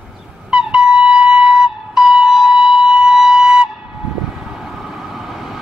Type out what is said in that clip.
(no speech)